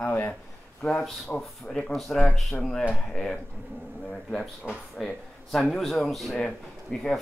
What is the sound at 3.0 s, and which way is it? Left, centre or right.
Speech, centre.